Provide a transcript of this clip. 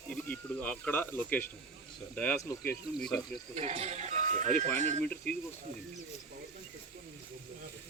ఇది ఇప్పుడు అక్కడ location, dais location, meeting place location, అది 500 మీటర్స్ ఈజీగా వస్తుంది.